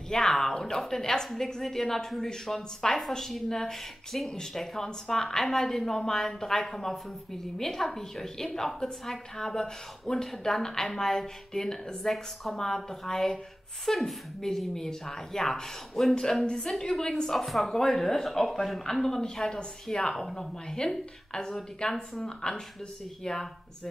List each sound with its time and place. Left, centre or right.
0.1 s a sound: centre
0.7 s speech: centre
17.3 s a woman's voice: centre